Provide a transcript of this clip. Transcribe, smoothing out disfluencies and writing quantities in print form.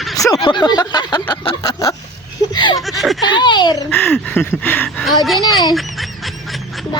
Hair. Oh, Jenny.